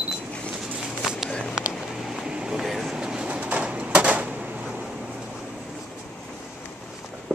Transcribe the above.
Go Gators.